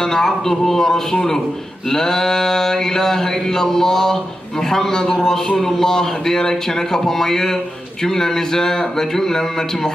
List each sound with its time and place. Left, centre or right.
0.0 s speech: centre